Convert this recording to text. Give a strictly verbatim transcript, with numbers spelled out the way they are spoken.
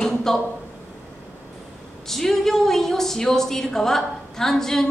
イント。従業員を使用しているかは単純。